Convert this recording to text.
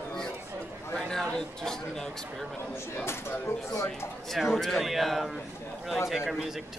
Right now to just, you know, experiment a little bit, see what's coming out. Really take our music to